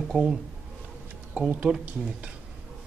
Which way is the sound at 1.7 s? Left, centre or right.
Right.